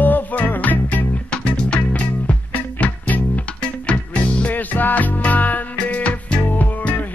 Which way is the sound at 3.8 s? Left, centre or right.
Left.